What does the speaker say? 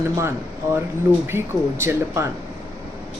सन्मान और लोभी को जलपान.